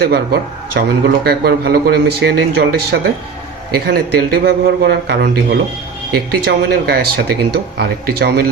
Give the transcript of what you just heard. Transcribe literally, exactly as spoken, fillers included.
দেওয়ার পর চাউমিনগুলোকে একবার ভালো করে মিশিয়ে নিন জলটির সাথে। এখানে তেলটি ব্যবহার করার কারণটি হলো, একটি চাউমিনের গায়ের সাথে কিন্তু আরেকটি চাউমিন।